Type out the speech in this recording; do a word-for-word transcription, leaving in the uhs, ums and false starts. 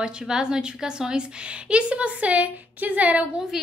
Ativar as notificações. E se você quiser algum vídeo